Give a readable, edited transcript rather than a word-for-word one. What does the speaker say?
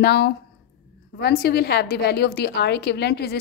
Now once you will have the value of the R equivalent resistance.